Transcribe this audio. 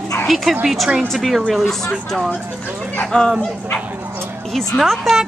He could be trained to be a really sweet dog. He's not that